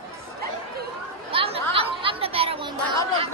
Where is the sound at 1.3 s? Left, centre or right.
Centre.